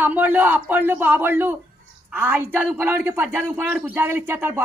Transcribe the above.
అమ్మోళ్ళు అప్పోళ్ళు బాబోళ్ళు ఆ ఇది చదువుకున్నవాడికి పది చదువుకున్నవాడికి ఉద్యోగాలు ఇచ్చేస్తారు.